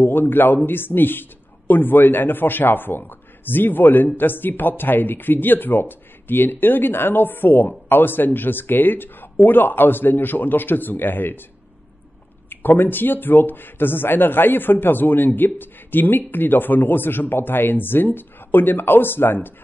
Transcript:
Glauben dies nicht und wollen eine Verschärfung. Sie wollen, dass die Partei liquidiert wird, die in irgendeiner Form ausländisches Geld oder ausländische Unterstützung erhält. Kommentiert wird, dass es eine Reihe von Personen gibt, die Mitglieder von russischen Parteien sind und im Ausland.